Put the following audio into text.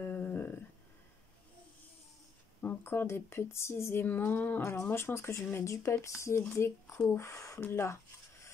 Encore des petits aimants. Alors moi je pense que je vais mettre du papier déco là.